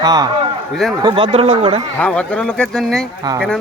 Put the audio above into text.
হ্যাঁ। বুঝলেন না? খুব ভদ্রলোক বটে। হ্যাঁ, ভদ্রলোকের জন্যেই। হ্যাঁ। কেন।